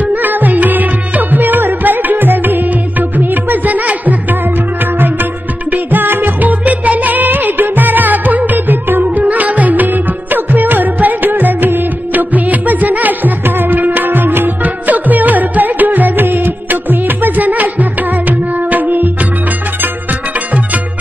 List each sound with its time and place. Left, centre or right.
0.1 s music: right
5.7 s music: right
9.0 s music: right